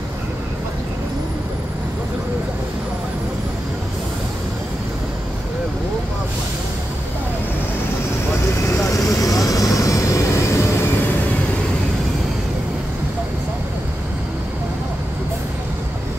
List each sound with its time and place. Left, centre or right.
8.5 s vehicle: left
9.2 s vehicle: left